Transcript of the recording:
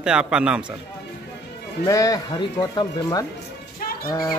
आपका नाम सर? मैं हरि गौतम विमल।